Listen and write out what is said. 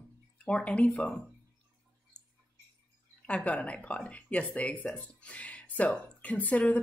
Or any phone. I've got an iPod. Yes, they exist. So consider the